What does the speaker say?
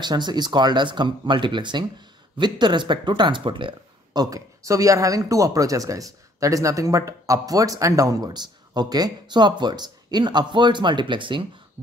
Is called as multiplexing with respect to transport layer. Okay, so we are having two approaches, guys. That is nothing but upwards and downwards. Okay, so upwards. In upwards multiplexing,